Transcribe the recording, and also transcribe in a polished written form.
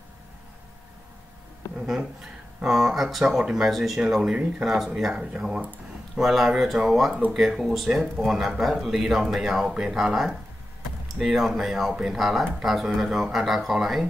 Access optimization လုပ်နေပြီ။ခဏဆိုရပြီ။ကျွန်တော်ကဟိုလာပြီးတော့ကျွန်တော်က local host ရဲ့ port number 4200ကိုပင်ထားလိုက်4200ကိုပင်ထားလိုက်။ဒါဆိုရင်တော့ကျွန်တော် enter ခေါက်လိုက်။